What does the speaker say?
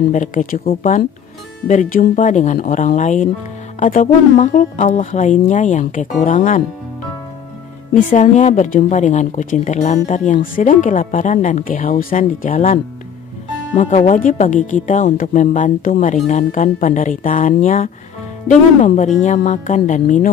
Berkecukupan, berjumpa dengan orang lain ataupun makhluk Allah lainnya yang kekurangan. Misalnya berjumpa dengan kucing terlantar yang sedang kelaparan dan kehausan di jalan, maka wajib bagi kita untuk membantu meringankan penderitaannya dengan memberinya makan dan minum.